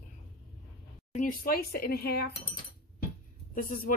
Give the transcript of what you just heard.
When you slice it in half, this is what